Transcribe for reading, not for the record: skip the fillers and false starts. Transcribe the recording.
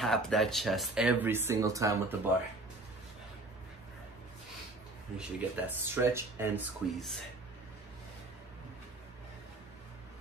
Tap that chest every single time with the bar. You should get that stretch and squeeze.